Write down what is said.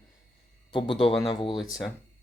Побудована вулиця.